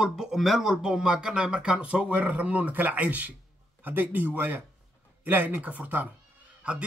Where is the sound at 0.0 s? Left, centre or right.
Centre.